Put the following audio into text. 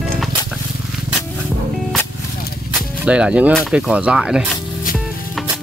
Đây là những cây cỏ dại này.